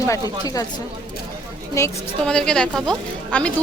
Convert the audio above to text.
Batik, ঠিক আছে। Next তোমাদেরকে দেখাবো আমি।